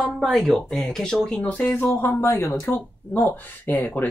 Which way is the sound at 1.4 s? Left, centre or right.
Left.